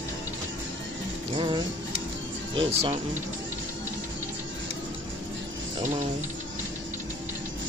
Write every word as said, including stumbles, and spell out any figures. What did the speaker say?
All right. A little something. Come on.